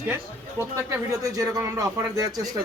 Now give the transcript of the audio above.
প্রত্যেকটা ভিডিওতে যেরকম আমরা অফারে দেওয়ার চেষ্টা।